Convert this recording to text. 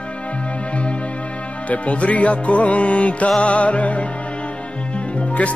Te podría contar que